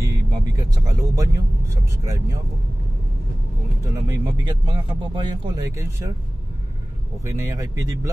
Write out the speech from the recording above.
Mabigat sa kalooban nyo, subscribe nyo ako. Kung ito na may mabigat mga kababayan ko, like and share. Okay na yan kay PD Vlog.